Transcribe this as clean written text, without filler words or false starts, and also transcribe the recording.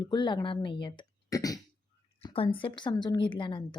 बिलकुल लागणार नाही आहेत. कन्सेप्ट समजून घेतल्यानंतर.